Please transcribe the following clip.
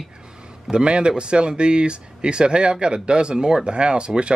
The man that was selling these, he said, hey, I've got a dozen more at the house. I wish